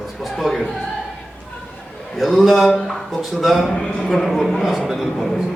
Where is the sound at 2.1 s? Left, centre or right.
Centre.